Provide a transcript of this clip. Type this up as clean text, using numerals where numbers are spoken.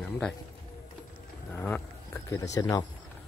Ngắm đây. Đó, cực kỳ là xinh không?